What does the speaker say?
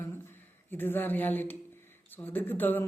இதுதான் reality. So அதுக்கு தகுந்த